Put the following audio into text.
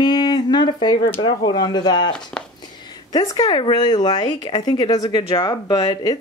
Not a favorite, but I'll hold on to that. This guy I really like. I think it does a good job, but it